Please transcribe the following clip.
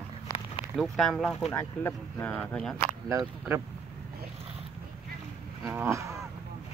លូកតាមឡោះកូនអាចក្លឹបឃើញអត់លើក្រឹបអូ។